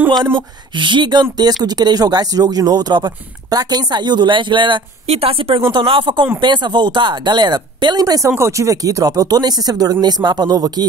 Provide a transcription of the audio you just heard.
Um ânimo gigantesco de querer jogar esse jogo de novo, tropa. Pra quem saiu do Last, galera, e tá se perguntando: Alfa, compensa voltar? Galera, pela impressão que eu tive aqui, tropa, eu tô nesse servidor, nesse mapa novo aqui.